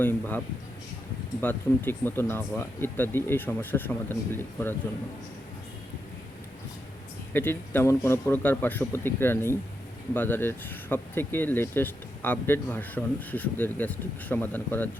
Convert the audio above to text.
ভাব, বাথরুম ঠিকমতো না হওয়া ইত্যাদি এই সমস্যার সমাধানগুলি করার জন্য। এটির তেমন কোনো প্রকার পার্শ্ব প্রতিক্রিয়া নেই। বাজারের সবথেকে latest update version শিশুদের গ্যাস্ট্রিক সমাধান করার জন্য।